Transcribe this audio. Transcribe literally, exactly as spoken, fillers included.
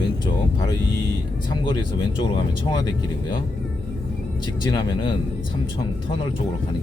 왼쪽, 바로 이 삼거리에서 왼쪽으로 가면 청와대 길이고요. 직진하면은 삼청 터널 쪽으로 가는.